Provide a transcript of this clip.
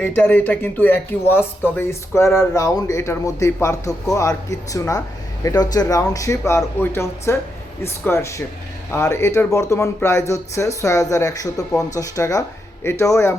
এটার এটা কিন্তু একই ওয়াচ, তবে স্কোয়ার আর রাউন্ড এটার মধ্যেই পার্থক্য, আর কিচ্ছু না। এটা হচ্ছে রাউন্ড শেপ আর ওইটা হচ্ছে স্কোয়ার শেপ। আর এটার বর্তমান প্রাইস হচ্ছে 6150 টাকা। এটাও।